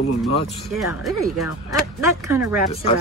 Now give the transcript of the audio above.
Nuts. Yeah, there you go. That kind of wraps it up.